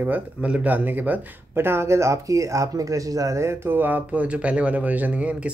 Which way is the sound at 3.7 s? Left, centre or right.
Right.